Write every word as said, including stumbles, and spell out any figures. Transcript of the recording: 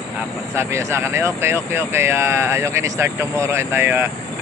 Uh, sabi niya sa akin, okay, okay, okay, uh, you can start tomorrow and I, uh,